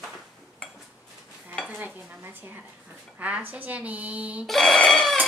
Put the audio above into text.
来，再来给妈妈切好了，好，谢谢你。